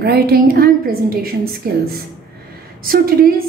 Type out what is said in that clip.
Writing and presentation skills. So today's